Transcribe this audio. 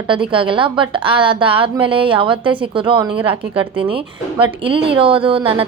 ಕಟ್ಟೋದಕ್ಕಾಗಲ್ಲ. But ಅದಾದಮೇಲೆ ಯಾವತ್ತೇ ಸಿಕ್ಕಿದ್ರು ಅವನಿಗೆ ರಾಖಿ ಕಟ್ತೀನಿ. ಬಟ್ ಇಲ್ಲಿರೋದು ನನ್ನ.